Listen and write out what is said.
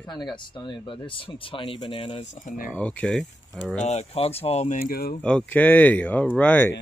Kind of got stunted, but there's some tiny bananas on there. Okay, all right. Coggeshall mango. Okay, all right.